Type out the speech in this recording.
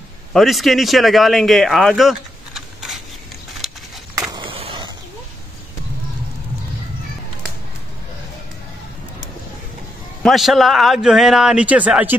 और इसके नीचे लगा लेंगे आग। माशाल्लाह आग जो है ना नीचे से अच्छी